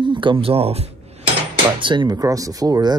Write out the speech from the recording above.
Comes off. About to send him across the floor. That